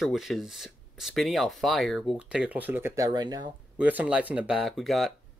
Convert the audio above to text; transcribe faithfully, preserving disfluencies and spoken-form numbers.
Which is spitting out fire. We'll take a closer look at that right now. We got some lights in the back. We got